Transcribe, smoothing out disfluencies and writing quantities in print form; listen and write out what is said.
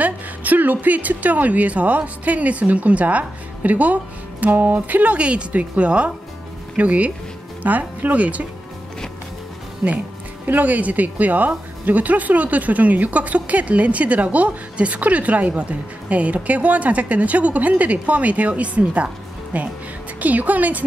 줄 높이 측정을 위해서 스테인리스 눈금자, 그리고 feeler gauge도 있고요. 여기 feeler gauge, 네, feeler gauge도 있고요. 그리고 truss rod 조종용 육각 소켓 렌치들하고 이제 스크류 드라이버들, 네, 이렇게 호환 장착되는 최고급 핸들이 포함이 되어 있습니다. 네, 특히 육각 렌치는